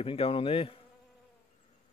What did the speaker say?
Going on there.